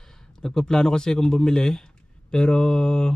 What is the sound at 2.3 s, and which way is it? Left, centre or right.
Mantra, left.